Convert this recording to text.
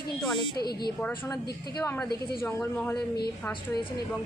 কিন্তু অনেকটা এগিয়ে। পড়াশোনার দিক থেকেও আমরা দেখেছি জঙ্গলমহলের মেয়ে ফার্স্ট হয়েছেন এবং।